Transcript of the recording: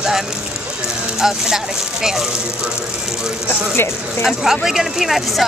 I'm a fanatic fan. I'm probably gonna pee myself.